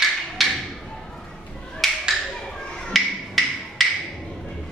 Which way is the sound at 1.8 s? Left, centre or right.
Centre.